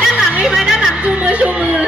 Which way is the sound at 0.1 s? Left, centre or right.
Centre.